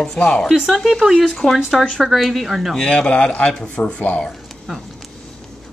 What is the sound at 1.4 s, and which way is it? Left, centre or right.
A woman's voice, centre.